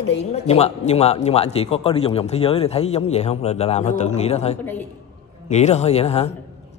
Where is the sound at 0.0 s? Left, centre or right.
Centre.